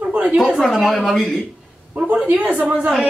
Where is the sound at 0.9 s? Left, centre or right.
Centre.